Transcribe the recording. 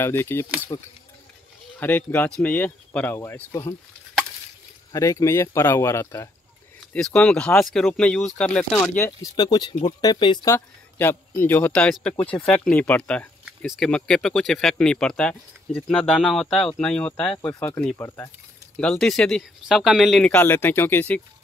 देखिए इसको हर एक गाछ में ये पड़ा हुआ है, इसको हम हर एक में ये पड़ा हुआ रहता है। इसको हम घास के रूप में यूज़ कर लेते हैं और ये इस पर कुछ भुट्टे पे इसका या जो होता है इस पर कुछ इफेक्ट नहीं पड़ता है, इसके मक्के पे कुछ इफेक्ट नहीं पड़ता है। जितना दाना होता है उतना ही होता है, कोई फ़र्क नहीं पड़ता है। गलती से यदि सबका मेनली निकाल लेते हैं क्योंकि इसी।